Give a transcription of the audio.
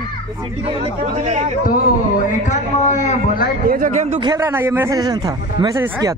तो एखान मैं बोला। ये जो गेम तू खेल रहा है ना, ये मेरा सजेशन था, मैं सजेस्ट किया।